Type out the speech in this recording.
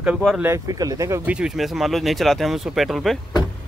कभी कभार leg feet कर लेते हैं, कभी बीच बीच में, जैसे मान लो नहीं चलाते हैं हम उसको पेट्रोल पे।